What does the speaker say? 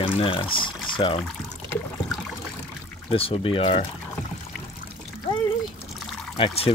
In this, so this will be our activity.